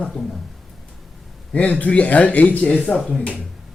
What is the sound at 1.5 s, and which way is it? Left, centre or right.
Speech, left.